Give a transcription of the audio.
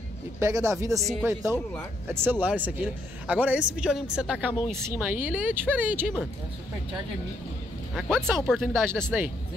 E pega da vida cinquentão. É de celular. É de celular esse aqui, né? Agora, esse videogame que você tá com a mão em cima aí, ele é diferente, hein, mano? É um Supercharger Micro. Ah, quanto são a oportunidade dessa daí?